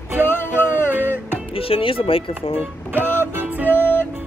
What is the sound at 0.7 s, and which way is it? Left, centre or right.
Music, right.